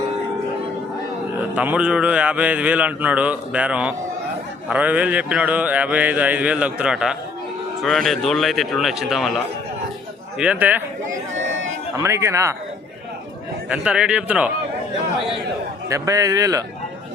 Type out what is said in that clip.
తమ్ముడు చూడు 55,000 అంటున్నాడు బేరం. 60,000 చెప్పినాడు, 55, 5,000 తగ్గుతున్నాట. చూడండి దూళ్ళు అయితే ఎట్లున్నాయి చింతమల్ల. ఇదెంతే అమ్మనీకేనా? ఎంత రేటు చెప్తున్నావు? 75,000.